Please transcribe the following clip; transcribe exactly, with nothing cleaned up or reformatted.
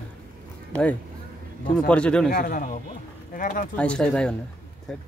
भाइ, तिम्रो परिचय देऊ न। आइस राई भाइ भनेर।